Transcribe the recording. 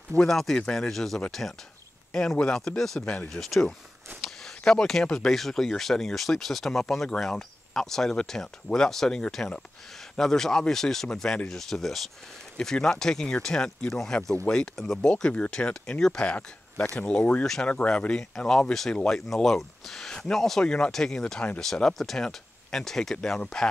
Without the advantages of a tent, and without the disadvantages too. Cowboy Camp is basically you're setting your sleep system up on the ground outside of a tent without setting your tent up. Now there's obviously some advantages to this. If you're not taking your tent, you don't have the weight and the bulk of your tent in your pack. That can lower your center of gravity and obviously lighten the load. And also you're not taking the time to set up the tent and take it down and pack.